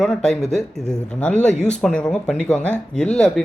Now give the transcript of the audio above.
Time இது. இது நல்லா யூஸ் பண்ணுறவங்க பண்ணிக்கோங்க. இல்லை.